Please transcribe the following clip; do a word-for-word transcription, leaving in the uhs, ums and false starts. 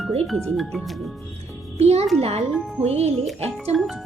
করে ভেজে নিতে হবে। পেঁয়াজ লাল হয়ে এলে এক চামচ।